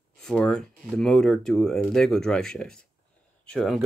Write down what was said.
For the motor to a Lego Driveshaft. So I'm